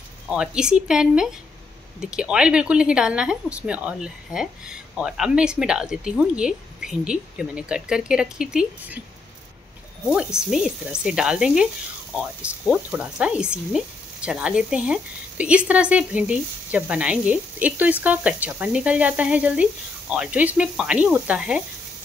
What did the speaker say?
और इसी पैन में देखिए ऑयल बिल्कुल नहीं डालना है, उसमें ऑयल है। और अब मैं इसमें डाल देती हूँ ये भिंडी जो मैंने कट करके रखी थी, वो इसमें इस तरह से डाल देंगे और इसको थोड़ा सा इसी में चला लेते हैं। तो इस तरह से भिंडी जब बनाएंगे तो एक तो इसका कच्चापन निकल जाता है जल्दी, और जो इसमें पानी होता है।